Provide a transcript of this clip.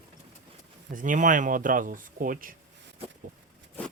Знімаємо одразу скотч.